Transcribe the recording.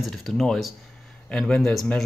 Sensitive to noise, and when there's